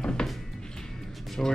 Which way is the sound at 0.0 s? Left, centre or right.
Centre.